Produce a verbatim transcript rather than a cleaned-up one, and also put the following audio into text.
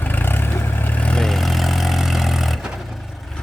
นี่